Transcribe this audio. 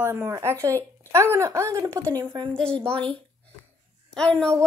More. Actually, I'm gonna put the name for him. This is Bonnie. I don't know what.